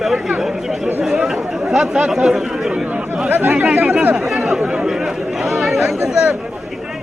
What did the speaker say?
Sir, sir, sir. Thank you sir.